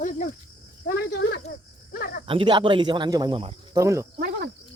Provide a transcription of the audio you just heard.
আমি যদি আত বড়াই লিছি, এখন আমি জমাইমু আমার। তোর বললো।